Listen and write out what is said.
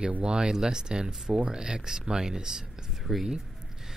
Get y less than 4x minus 3.